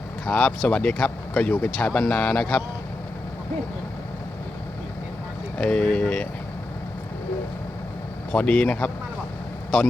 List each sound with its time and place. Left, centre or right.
0.3 s speech: centre
5.5 s speech: centre
8.3 s speech: centre